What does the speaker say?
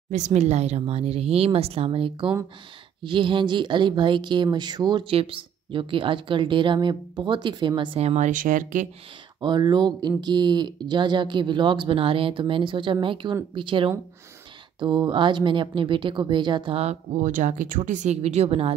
बिस्मिल्लाहिर्रहमानिर्रहीम। अस्सलाम वालेकुम। ये हैं जी अली भाई के मशहूर चिप्स, जो कि आजकल डेरा में बहुत ही फ़ेमस हैं हमारे शहर के, और लोग इनकी जा जा के व्लॉग्स बना रहे हैं। तो मैंने सोचा मैं क्यों पीछे रहूं, तो आज मैंने अपने बेटे को भेजा था, वो जाके छोटी सी एक वीडियो बना।